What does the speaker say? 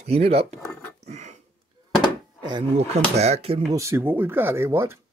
Clean it up, and we'll come back and we'll see what we've got, eh, what?